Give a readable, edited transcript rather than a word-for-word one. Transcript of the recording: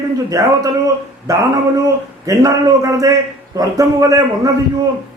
దేవతలు దానవులు కిన్నరులు గలదే స్వర్గము వలె ఉన్నదియు.